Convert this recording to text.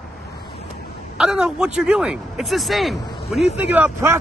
I don't know what you're doing. It's the same. When you think about